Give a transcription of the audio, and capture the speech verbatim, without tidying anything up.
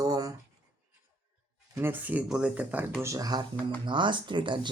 Не всі були тепер дуже гарному настрої, адже